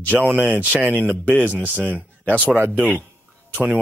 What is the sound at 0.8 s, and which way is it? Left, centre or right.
Speech, right.